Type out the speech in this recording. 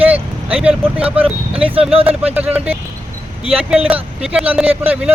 IPL పూర్తి వ్యాపారం కనీసం వినోదాన్ని పంచాల్సినటువంటి ఈ ఐపీఎల్ టికెట్లు అందరినీ కూడా.